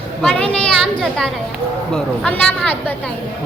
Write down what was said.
પણ એને આમ જતા રહ્યા. અમને આમ હાથ બતાવીને.